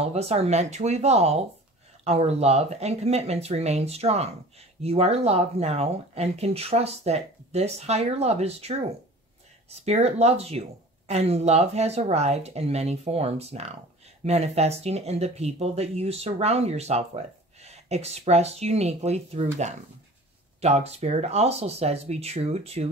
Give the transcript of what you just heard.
All of us are meant to evolve. Our love and commitments remain strong. You are loved now and can trust that this higher love is true. Spirit loves you, and love has arrived in many forms now, manifesting in the people that you surround yourself with, expressed uniquely through them. Dog Spirit also says be true to